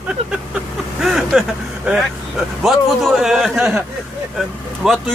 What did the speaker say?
What do